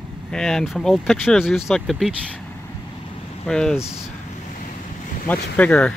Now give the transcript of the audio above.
And from old pictures, it looks like the beach was much bigger.